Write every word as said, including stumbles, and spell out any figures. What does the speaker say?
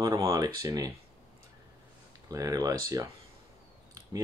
Normaaliksi, niin tulee erilaisia.